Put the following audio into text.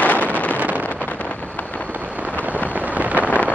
(no speech)